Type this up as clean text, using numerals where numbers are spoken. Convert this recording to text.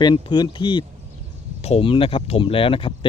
เป็นพื้นที่ ถมนะครับถมแล้วนะครับ